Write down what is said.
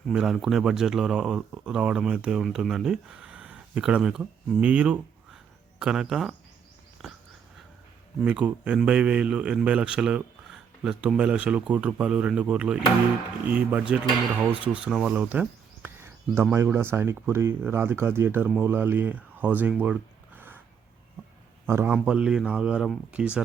మీరు అనుకునే బడ్జెట్లో రావడం అయితే ఉంటుందండి. ఇక్కడ మీకు మీరు కనుక మీకు 80,000, 80 లక్షలు, 90 లక్షలు, కోటి రూపాయలు, 2 కోట్లు ఈ బడ్జెట్లో మీరు హౌస్ చూస్తున్న వాళ్ళు అయితే Dammaiguda, Sainikpuri, Radhika theatre, Moulali, housing board, Rampalli, Nagaram, Keesara.